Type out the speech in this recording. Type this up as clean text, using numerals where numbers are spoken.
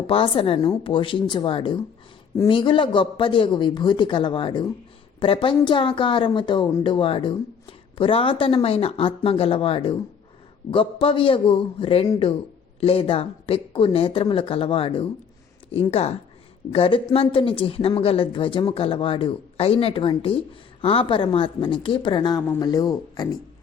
ఉపాసనను పోషించువాడు, మిగుల గొప్పదియగు విభూతి కలవాడు, ప్రపంచాకారముతో ఉండువాడు, పురాతనమైన ఆత్మ గలవాడు, గొప్పవియగు రెండు లేదా పెక్కు నేత్రములు కలవాడు, ఇంకా గరుత్మంతుని చిహ్నము గల ధ్వజము కలవాడు అయినటువంటి ఆ పరమాత్మనికి ప్రణామములు అని.